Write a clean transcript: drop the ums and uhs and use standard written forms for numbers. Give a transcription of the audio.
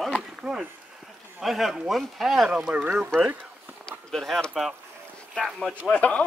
I was surprised. I had one pad on my rear brake that had about that much left.